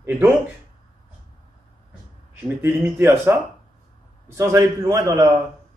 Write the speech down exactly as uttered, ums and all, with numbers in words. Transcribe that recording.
Et donc, je m'étais limité à ça, sans aller plus loin dans la